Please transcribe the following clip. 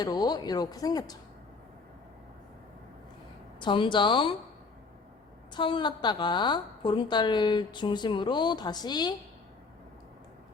이렇게 생겼죠. 점점 차올랐다가 보름달을 중심으로 다시.